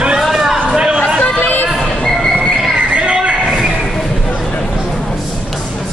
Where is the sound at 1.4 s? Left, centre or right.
Left.